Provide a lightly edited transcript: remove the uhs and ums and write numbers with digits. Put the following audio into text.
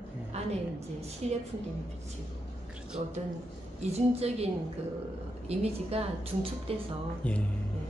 안에 이제 실내 풍경이 비치고 그렇죠. 그 어떤 이중적인 그 이미지가 중첩돼서 예.